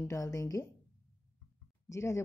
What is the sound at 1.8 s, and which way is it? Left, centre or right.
Speech, left.